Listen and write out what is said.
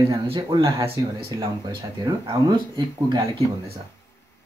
जानु चाहिँ ओल्ला खासे भनेर यसरी लाउनु पर्यो साथीहरू। आउनुहोस्, एकको गाले के भन्दैछ।